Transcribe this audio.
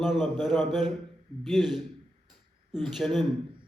Onlarla beraber bir ülkenin